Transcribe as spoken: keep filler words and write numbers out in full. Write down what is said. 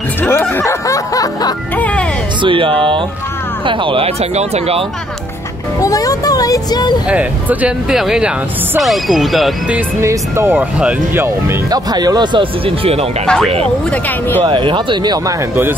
哎，是哦，太好了，哎，成功成功。我们又到了一间。哎，这间店我跟你讲，涩谷的 Disney Store 很有名，要排游乐设施进去的那种感觉。糖果屋的概念。对，然后这里面有卖很多，就